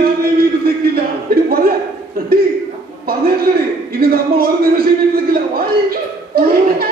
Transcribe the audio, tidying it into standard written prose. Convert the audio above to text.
ഞാൻ ഈ വീട്ടിൽ നിൽക്കില്ല. പറഞ്ഞിട്ടില്ലേ, ഇനി നമ്മൾ ഒരു നിമിഷം വീട്ടിൽ നിൽക്കില്ല. വായി.